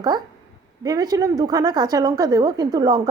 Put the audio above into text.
ভেবেছিলাম দুখানা কাঁচা লঙ্কা দেবো, কিন্তু লঙ্কা।